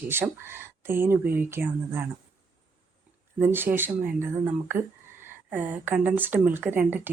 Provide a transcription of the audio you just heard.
ശേഷം തേൻ ഉപയോഗിക്കാവുന്നതാണ്. അതിന് ശേഷം വേണ്ടത് നമുക്ക് കണ്ടൻസ്ഡ് മിൽക്ക് 2.